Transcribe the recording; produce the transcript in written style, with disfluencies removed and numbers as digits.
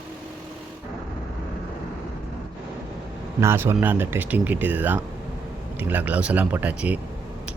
நான் சொன்ன அந்த டெஸ்டிங் கிட் இதுதான். பார்த்தீங்களா, க்ளவுஸ் எல்லாம் போட்டாச்சு.